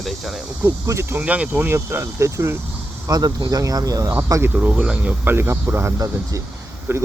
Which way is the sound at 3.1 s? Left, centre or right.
Right.